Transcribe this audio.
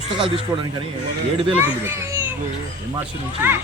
పుస్తకాలు తీసుకోవడానికని 7,000 బిల్లు పెట్టాడు ఎంఆర్సీ నుంచి.